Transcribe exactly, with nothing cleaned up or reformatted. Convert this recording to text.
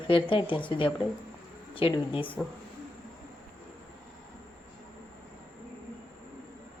ફેર થાય ત્યાં સુધી આપણે ચેડવી દઈશું.